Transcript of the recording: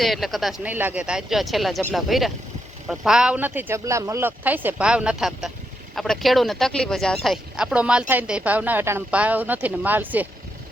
એટલે કદાચ નહીં લાગે તો આજ જો આ છેલ્લા જબલા ભર્યા, પણ ભાવ નથી. જબલા મલક થાય છે, ભાવ નથી આપતા. આપણે ખેડૂતને તકલીફ જ આ થાય. આપણો માલ થાય ને તો એ ભાવ ના, અટાણે ભાવ નથી ને માલ છે.